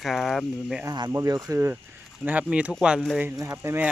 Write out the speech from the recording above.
ครับแม่อาหารโมเบลคือนะครับ มีทุกวันเลยนะครับแม่